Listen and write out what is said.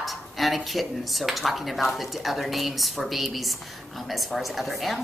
And a kitten. So talking about the other names for babies as far as other animals.